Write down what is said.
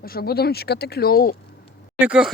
Ну що, будемо чекати кльову. Яка.